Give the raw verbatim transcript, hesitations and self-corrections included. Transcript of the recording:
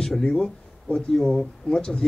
Λίγο ότι ο Μότσαρτ.